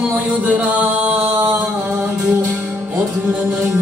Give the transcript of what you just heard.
Moju dragu od mene.